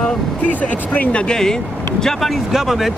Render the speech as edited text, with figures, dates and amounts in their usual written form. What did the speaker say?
Please explain again. Japanese government.